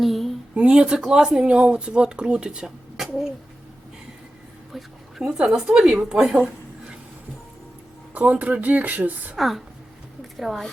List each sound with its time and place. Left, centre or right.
0.0 s a sound: centre
0.5 s speech: centre
4.7 s speech: centre
8.1 s speech: right
9.4 s a woman's voice: centre